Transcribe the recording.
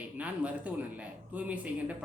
நான் மருத்துவன் அல்ல, தூய்மை செய்கின்ற.